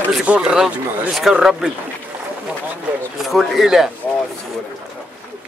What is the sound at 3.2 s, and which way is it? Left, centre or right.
Speech, centre.